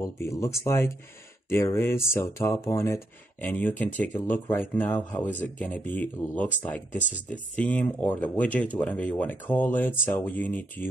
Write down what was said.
Will be looks like. There is, so tap on it and you can take a look right now how is it gonna be looks like. This is the theme or the widget, whatever you want to call it. So you need to